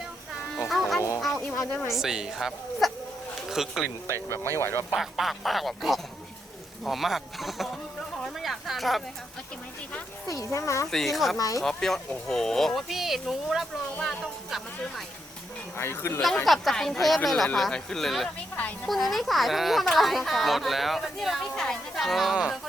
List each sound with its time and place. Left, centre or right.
0.7 s music: centre
1.4 s a sound: centre
1.9 s speech: centre
4.5 s speech: left
4.9 s speech: centre
8.2 s a sound: centre
10.2 s speech: left
10.9 s speech: centre
11.3 s speech: left
11.6 s speech: centre
14.0 s a sound: centre
15.8 s speech: left
16.3 s speech: centre